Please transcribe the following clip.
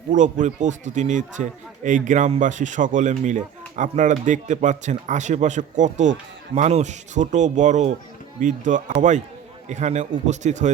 পুরোপুরি প্রস্তুতি নিচ্ছে এই গ্রামবাসী সকলে মিলে। আপনারা দেখতে পাচ্ছেন আশেপাশে কত মানুষ, ছোট বড় বৃদ্ধ সবাই এখানে উপস্থিত হয়ে।